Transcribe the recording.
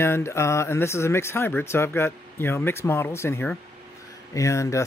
And this is a mixed hybrid, so I've got, you know, mixed models in here, and